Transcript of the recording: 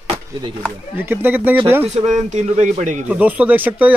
ये देखिए भैया, ये कितने कितने के भैया? 36 रुपये 3 रुपए की पड़ेगी। तो दोस्तों देख सकते हो।